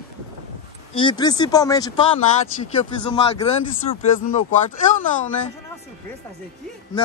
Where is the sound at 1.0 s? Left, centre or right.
Centre.